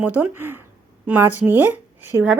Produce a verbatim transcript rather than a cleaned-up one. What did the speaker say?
মতন মাছ নিয়ে সেভাবে।